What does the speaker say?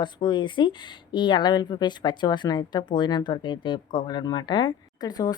పసుపు వేసి ఈ అల్లం వెల్లుల్లి పేస్ట్ పచ్చివాసన అయితే పోయినంత వరకు అయితే వేపుకోవాలన్నమాట. ఇక్కడ.